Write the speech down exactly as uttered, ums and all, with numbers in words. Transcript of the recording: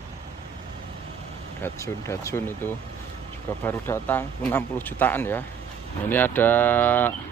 Datsun Datsun itu juga baru datang, enam puluh jutaan ya. Ini ada.